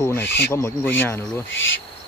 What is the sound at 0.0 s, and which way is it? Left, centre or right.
Speech, centre.